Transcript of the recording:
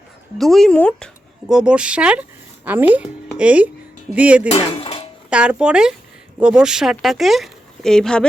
2 মুঠ গোবর সার আমি এই দিয়ে দিলাম। তারপরে গোবর সারটাকে এইভাবে।